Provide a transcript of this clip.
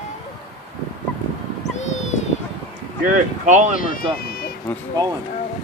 Garrett, call him or something. Call him.